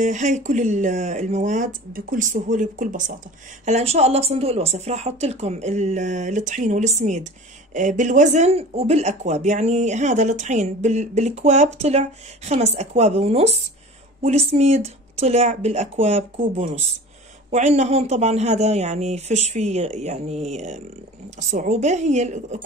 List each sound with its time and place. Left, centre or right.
0.0 s speech: right